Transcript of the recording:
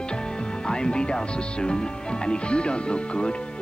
I'm Vidal Sassoon, and if you don't look good,